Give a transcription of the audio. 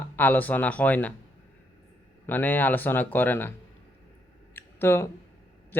আলোচনা হয় না, মানে আলোচনা করে না। তো।